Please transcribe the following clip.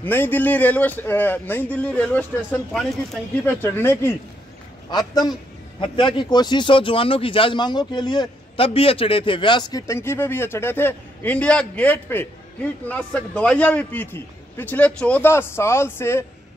नई Delhi railway station पानी की टंकी पे चढ़ने की आत्म हत्या की कोशिश हो जवानों की जायज मांगों के लिए, तब भी ये चढ़े थे। व्यास की टंकी पे भी ये चढ़े थे। इंडिया गेट पे कीटनाशक दवाइयां भी पी थी। पिछले 14 साल से।